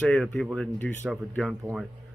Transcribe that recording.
Say that people didn't do stuff at gunpoint.